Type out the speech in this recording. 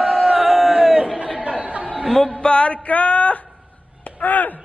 مبارکاں۔